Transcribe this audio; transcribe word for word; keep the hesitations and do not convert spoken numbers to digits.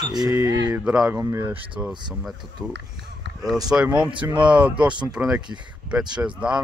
I drago mi je što sam eto tu. S ovim momcima došao sam pre nekih pet šest dana.